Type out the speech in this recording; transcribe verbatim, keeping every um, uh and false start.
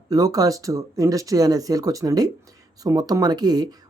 లో cost industry అనేది సేల్కి వచ్చిందండి. సో మొత్తం మనకి.